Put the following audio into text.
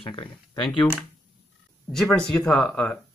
करेंगे। Thank you ji friends, ये था।